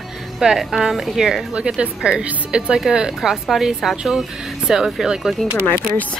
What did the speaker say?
But here, look at this purse. It's like a crossbody satchel. So if you're like looking for my purse,